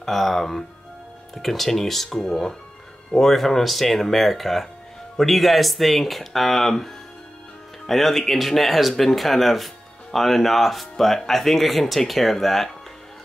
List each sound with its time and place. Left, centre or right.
0.0 s speech: centre